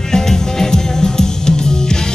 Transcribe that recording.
(no speech)